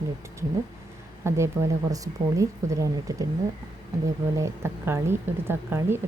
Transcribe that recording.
ഇട്ടിട്ടുണ്ട്. അതേപോലെ കുറച്ച് പുളി കുതിരാനിട്ടിട്ടുണ്ട്. അതേപോലെ തക്കാളി, ഒരു തക്കാളി.